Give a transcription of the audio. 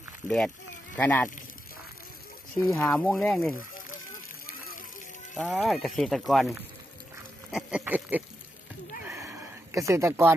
แดดขนาด 4-5 โมงแลงนี่ เกษตรกร เกษตรกร